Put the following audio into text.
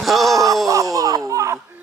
No.